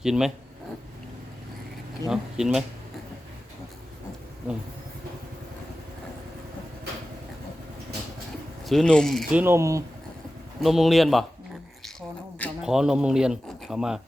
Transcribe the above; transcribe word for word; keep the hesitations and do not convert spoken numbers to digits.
กินไหม เอากินไหม อืม ซื้อนมซื้อนม นมโรงเรียนป่ะ ขอนมเขามา ขอนมโรงเรียนเอามา